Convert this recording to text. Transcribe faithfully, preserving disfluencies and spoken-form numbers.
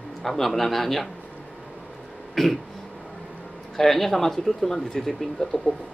Aku nggak pernah nanya. Kayaknya sama situ cuma dititipin ke toko.